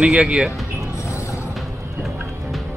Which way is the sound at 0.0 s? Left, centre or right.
Centre.